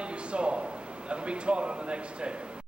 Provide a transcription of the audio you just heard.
You saw. That'll be taught on the next tape.